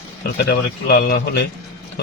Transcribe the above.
তরকারি আবার একটু লাল না হলে।